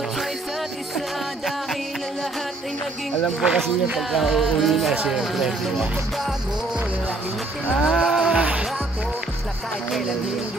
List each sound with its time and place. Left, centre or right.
0.9 s music: centre
3.3 s music: centre
7.9 s music: centre